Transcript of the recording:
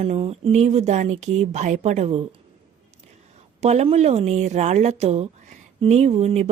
నీవు దానికి భయపడవు. పొలములోని రాళ్లతో నీవు.